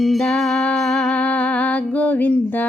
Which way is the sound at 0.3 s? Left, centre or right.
Centre.